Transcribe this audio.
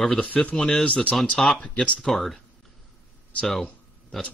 Whoever the fifth one is that's on top gets the card. So that's